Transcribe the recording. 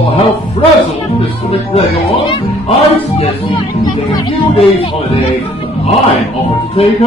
How frazzled Mr. McGregor was, I suggested he take a few days' holiday, and I offered to take